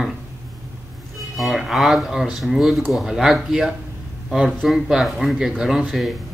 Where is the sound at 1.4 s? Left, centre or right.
Centre.